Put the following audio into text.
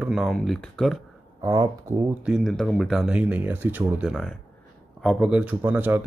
नाम लिखकर आपको 3 दिन तक मिटाना ही नहीं है, ऐसे ही छोड़ देना है। आप अगर छुपाना चाहते